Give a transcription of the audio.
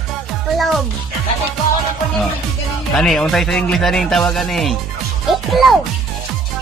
Itlog. Oh. Kani, unsay sa English aning tawag ani? Itlog.